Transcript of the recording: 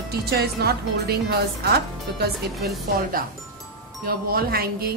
Teacher is not holding hers up because it will fall down. Your wall hanging.